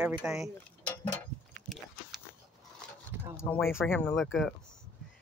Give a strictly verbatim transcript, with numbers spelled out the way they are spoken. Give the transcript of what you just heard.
Everything. Yeah. I'm waiting for him to look up.